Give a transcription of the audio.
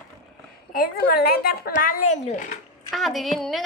还是我来的普拉内鲁。啊，弟弟，你那。